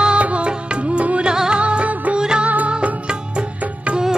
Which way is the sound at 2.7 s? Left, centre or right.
Right.